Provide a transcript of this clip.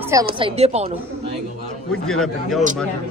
Tell them, say dip on them. We get up and go.